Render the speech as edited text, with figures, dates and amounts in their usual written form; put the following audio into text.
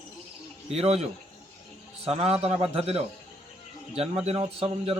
ఈరోజు సనాతన పద్ధతిలో జన్మదినోత్సవం.